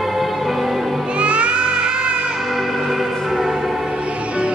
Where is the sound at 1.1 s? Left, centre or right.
Right.